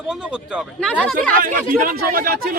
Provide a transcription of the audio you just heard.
বন্ধ করতে হবে। বিধানসভা যাচ্ছিল।